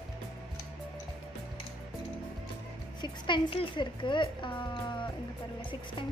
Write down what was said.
6 pencils இருக்குது. இங்கே பாருங்கள், 6.